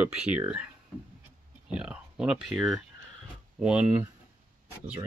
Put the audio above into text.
Up here. Yeah, one up here, one is right.